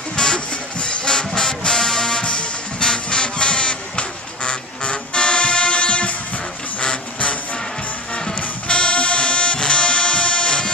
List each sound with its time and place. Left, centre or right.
0.1 s music: left
0.5 s music: left
8.4 s music: left